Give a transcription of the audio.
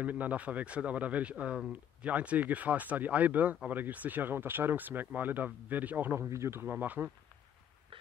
Miteinander verwechselt, aber da werde ich, die einzige Gefahr ist da die Eibe, aber da gibt es sichere Unterscheidungsmerkmale, da werde ich auch noch ein Video drüber machen.